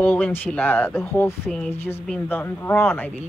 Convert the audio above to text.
Whole enchilada, the whole thing is just being done wrong, I believe.